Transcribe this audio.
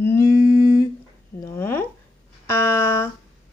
Nu. Non. A.